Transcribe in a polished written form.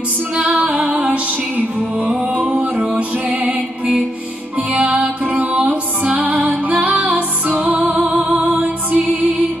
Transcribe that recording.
Наші вороженьки, як роса на сонці.